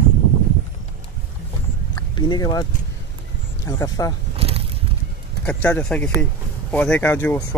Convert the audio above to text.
पीने के बाद हल्का सा कच्चा जैसा किसी पौधे का जो।